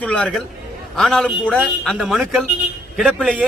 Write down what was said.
உள்ளார்கள். ஆனாலும் கூட அந்த மனுக்கள் கிடப்பிலேயே.